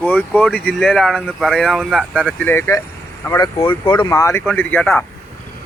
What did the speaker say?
കോഴിക്കോട് ജില്ലയിലാണെന്ന് പറയാവുന്ന തരത്തിലേക്ക് നമ്മുടെ കോഴിക്കോട് മാറിക്കൊണ്ടിരിക്കുക കേട്ടോ.